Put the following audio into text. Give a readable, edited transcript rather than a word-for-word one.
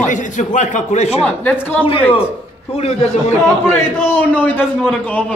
It's requires calculation. Come on, let's cooperate. Julio doesn't want to cooperate. Oh no, he doesn't want to cooperate.